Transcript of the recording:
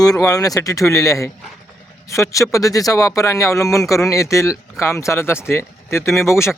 तूर वाळवण्यासाठी ठेवलेली आहे. स्वच्छ पद्धतीचा वापर आणि अवलंबन करून येथील काम चालत असते, ते तुम्ही बघू शकता.